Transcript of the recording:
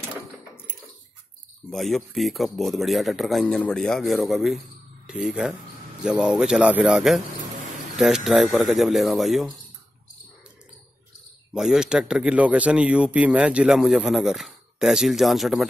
भाइयों पिकअप बहुत बढ़िया, ट्रैक्टर का इंजन बढ़िया, गेयरों का भी ठीक है। जब आओगे चला फिर आके टेस्ट ड्राइव करके जब लेना भाइयों। भाइयों इस ट्रैक्टर की लोकेशन यूपी में जिला मुजफ्फरनगर तहसील जानसठ में।